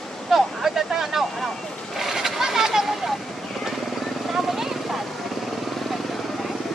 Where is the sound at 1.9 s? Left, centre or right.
Centre.